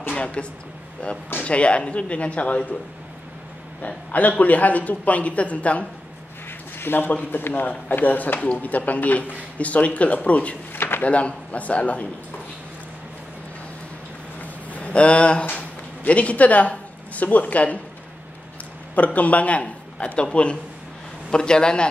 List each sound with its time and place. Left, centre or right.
0.1 s a man's voice: left
3.8 s a man's voice: left
6.8 s speech: left
10.7 s drawer open or close: left
11.1 s a man's voice: left
14.4 s a sound: left
16.1 s speech: left
18.9 s a man's voice: left